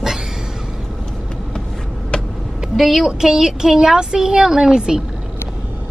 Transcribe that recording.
Can y'all see him? Let me see.